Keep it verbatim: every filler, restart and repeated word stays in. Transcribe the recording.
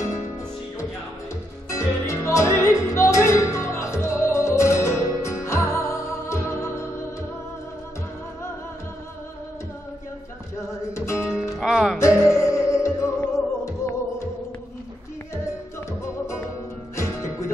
Cuchillo me abre, cielito lindo mi corazón. Ay, ay, ay, ay. Ah. Pero con tiesto, ten cuidado.